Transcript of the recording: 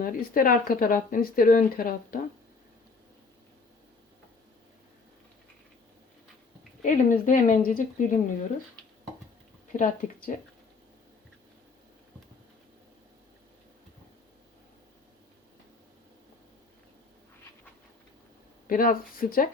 İster arka taraftan ister ön taraftan. Elimizde hemencecik dilimliyoruz. Pratikçe. Biraz sıcak.